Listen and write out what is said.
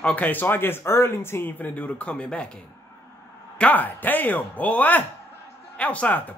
Okay, so I guess Erling team finna do the coming back in. God damn, boy. Outside the